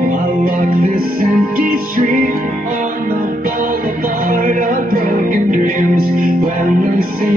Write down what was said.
I walk this empty street on the boulevard of broken dreams. When the